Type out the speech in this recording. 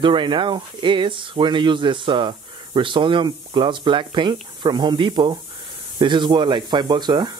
Do right now is we're gonna use this Rust-Oleum gloss black paint from Home Depot. This is what, like $5, huh?